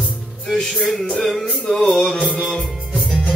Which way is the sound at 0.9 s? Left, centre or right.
Centre.